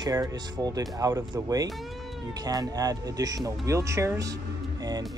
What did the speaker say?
Chair is folded out of the way. You can add additional wheelchairs, and